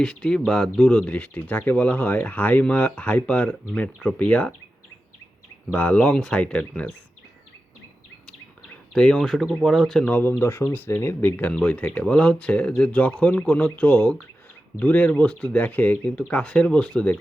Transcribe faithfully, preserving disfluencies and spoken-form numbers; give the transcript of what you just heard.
দৃষ্টি বা দূরদৃষ্টি, যাকে বলা হয় হাইমা হাইপারমেট্রোপিয়া বা লং সাইটেডনেস। তো এই অংশটুকু পড়া হচ্ছে নবম দশম শ্রেণীর বিজ্ঞান বই থেকে। বলা হচ্ছে যে যখন কোনো চোখ দূরের বস্তু দেখে কিন্তু কাছের বস্তু দেখতে